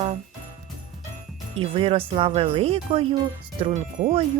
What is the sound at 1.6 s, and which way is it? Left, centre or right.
Speech, right.